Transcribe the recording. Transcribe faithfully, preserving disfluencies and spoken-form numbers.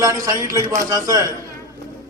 आणि सांगितलं की बा असं असं आहे.